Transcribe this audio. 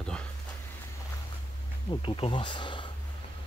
Ну, тут у нас.